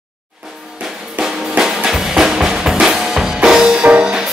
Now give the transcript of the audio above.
(no speech)